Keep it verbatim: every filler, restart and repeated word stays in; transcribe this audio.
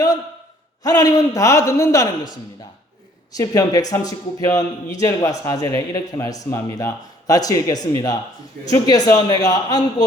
하나님은 다 듣는다는 것입니다. 시편 백삼십구 편 이 절과 사 절에 이렇게 말씀합니다. 같이 읽겠습니다. 주께서 내가 안고